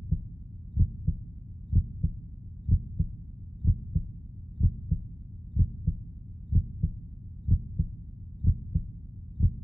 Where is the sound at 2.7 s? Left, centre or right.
Centre.